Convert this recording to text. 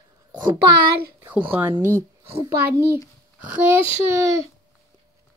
खुबान। खुबानी। खुबानी। खश।